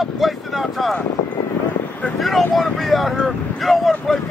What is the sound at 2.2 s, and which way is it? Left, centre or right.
Speech, centre.